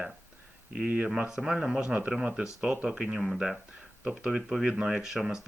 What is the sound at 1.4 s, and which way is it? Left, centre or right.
Speech, centre.